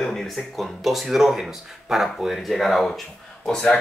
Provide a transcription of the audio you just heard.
Unirse con dos hidrógenos para poder llegar a 8. O sea